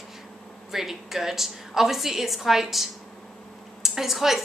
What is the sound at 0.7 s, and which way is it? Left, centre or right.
A woman's voice, centre.